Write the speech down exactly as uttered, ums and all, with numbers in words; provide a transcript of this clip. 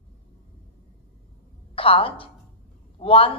Count. One.